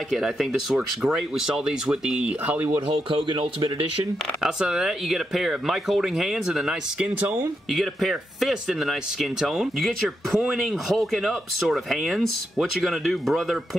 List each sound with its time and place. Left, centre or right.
0.1 s speech: centre
3.1 s speech: right
4.4 s speech: centre